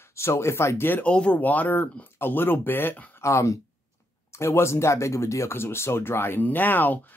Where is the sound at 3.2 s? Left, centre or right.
Left.